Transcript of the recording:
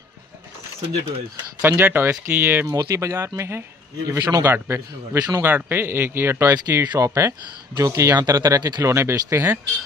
Sanjay toys. Sanjay toys की ये मोती बाज़ार में है, ये विष्णु घाट पे, विष्णु घाट पे एक ये टॉयज़ की शॉप है जो कि यहाँ तरह तरह के खिलौने बेचते हैं।